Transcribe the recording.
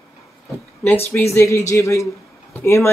Next piece देख लीजिए भाई, ये हमारे।